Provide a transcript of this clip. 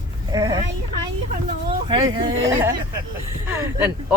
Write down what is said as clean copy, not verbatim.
Hi, hi, hello. Hej, hej. นั่น.